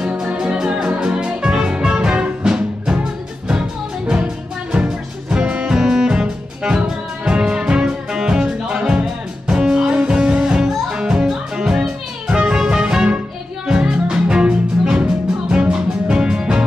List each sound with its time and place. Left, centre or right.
0.4 s music: centre
4.7 s music: right
5.8 s music: centre